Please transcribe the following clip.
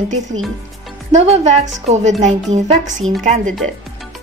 23 Novavax COVID-19 vaccine candidate.